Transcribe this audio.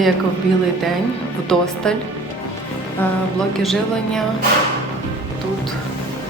Як в білий день, вдосталь. Блоки живлення тут.